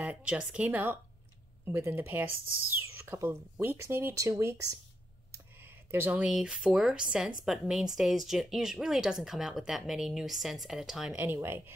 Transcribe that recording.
That just came out within the past couple of weeks, maybe 2 weeks. There's only 4 scents, but Mainstays really doesn't come out with that many new scents at a time anyway.